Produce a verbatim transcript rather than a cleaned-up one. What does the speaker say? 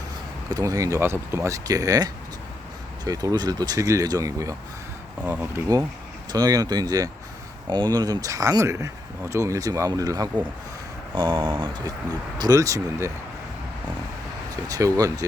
그 동생이 이제 와서 또 맛있게 저희 도로시를 또 즐길 예정이고요. 어 그리고 저녁에는 또 이제 어, 오늘은 좀 장을 어, 조금 일찍 마무리를 하고 어 이제 불엘 친구인데 어, 제 재호가 이제.